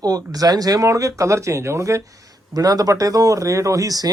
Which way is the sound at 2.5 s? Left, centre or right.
Right.